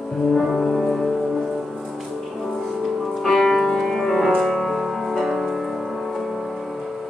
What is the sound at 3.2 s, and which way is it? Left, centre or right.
Music, centre.